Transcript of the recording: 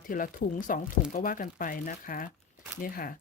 ทีละถุงสองถุงก็ว่ากันไปนะคะนี่ค่ะ